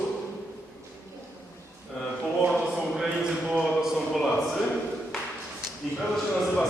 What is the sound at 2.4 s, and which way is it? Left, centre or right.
A man's voice, centre.